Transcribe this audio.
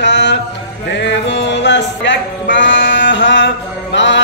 देवो वस्यक्माः।